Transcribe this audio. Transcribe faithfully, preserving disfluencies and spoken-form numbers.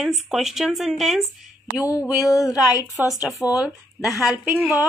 Question sentence, you will write first of all the helping verb.